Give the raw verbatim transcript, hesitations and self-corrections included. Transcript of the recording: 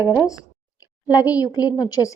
అలాగే యూక్లిడ్ వచ్చేసి.